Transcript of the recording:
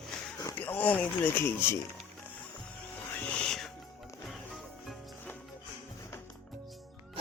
কেমন ইঁদুরে খেয়েছে।